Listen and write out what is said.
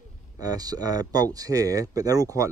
bolts here, but they're all quite